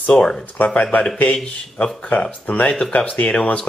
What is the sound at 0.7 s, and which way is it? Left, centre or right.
Speech, left.